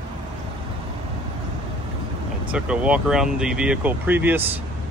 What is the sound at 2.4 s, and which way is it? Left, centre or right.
Speech, centre.